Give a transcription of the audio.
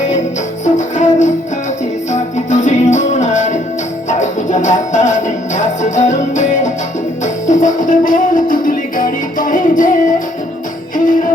सुखा दुःखाची साथी तुझी होणार, पाय तुझ्या हाताने घास धरून दे. तू फक्त बोल कुठली गाडी पाहिजे. हिरो.